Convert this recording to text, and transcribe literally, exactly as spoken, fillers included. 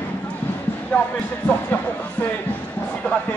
Il est empêché de sortir pour pisser ou s'hydrater.